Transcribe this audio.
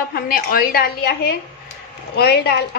अब हमने ऑयल डाल लिया है। ऑयल डाल।